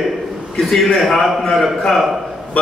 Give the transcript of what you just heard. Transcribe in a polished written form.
किसी ने हाथ ना रखा।